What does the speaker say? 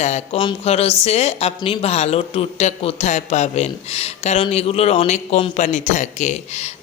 কম খরচে আপনি ভালো ট্যুরটা কোথায় পাবেন, কারণ এগুলোর অনেক কোম্পানি থাকে।